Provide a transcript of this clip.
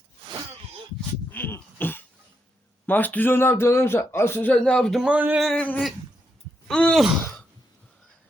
Maç düzeni ne yaptın sen? Asıl sen ne yaptın?